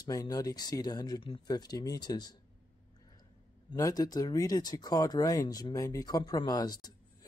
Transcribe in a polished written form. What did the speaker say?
May not exceed 150 meters. Note that the reader to card range may be compromised.